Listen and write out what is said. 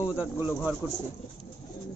কবুতরগুলো ঘর করছে।